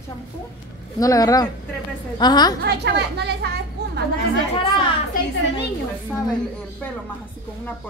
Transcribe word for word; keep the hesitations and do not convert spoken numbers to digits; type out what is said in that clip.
Champú. No le agarraba. Tres veces. Ajá. No le echaba, no le echaba espuma, no le echara aceite de niño. El, el pelo más así con una.